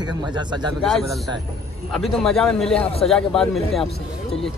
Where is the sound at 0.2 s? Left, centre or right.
Centre.